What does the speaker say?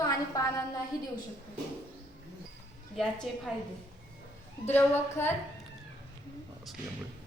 आणि पानांनाही देऊ शकतो. याचे फायदे: द्रव खत असल्यामुळे.